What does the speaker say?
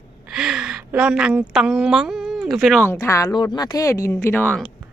ลาวนั่งตังมังอยู่พี่น้อง ถ่ารถมาเทดินพี่น้อง